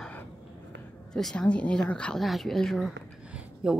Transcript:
就想起那阵儿考大学的时候，有。